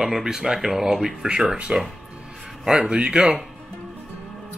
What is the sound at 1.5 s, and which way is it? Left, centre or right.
Speech, right.